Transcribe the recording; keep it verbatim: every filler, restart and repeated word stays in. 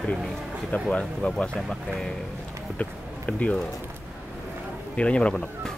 Ini kita buka, buka puasanya pakai gudeg kendil. Nilainya berapa, Nok?